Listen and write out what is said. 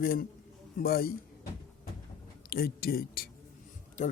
By 88।